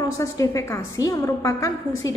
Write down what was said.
Proses defekasi yang merupakan fungsi